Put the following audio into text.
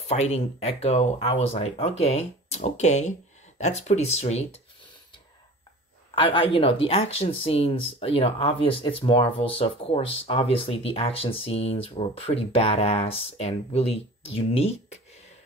Fighting Echo, I was like, okay, that's pretty sweet. The action scenes, you know, obvious, it's Marvel, so of course, obviously the action scenes were pretty badass and really unique.